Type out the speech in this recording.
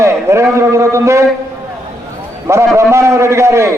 నిర్వహించడం జరుగుతుంది. మన బ్రహ్మానంద రెడ్డి గారి.